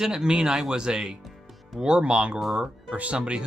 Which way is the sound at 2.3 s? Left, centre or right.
Centre.